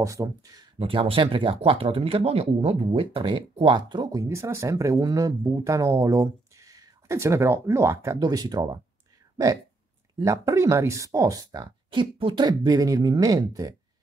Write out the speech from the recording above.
Posto. Notiamo sempre che ha 4 atomi di carbonio, 1, 2, 3, 4, quindi sarà sempre un butanolo. Attenzione però, l'OH dove si trova? Beh, la prima risposta che potrebbe venirmi in mente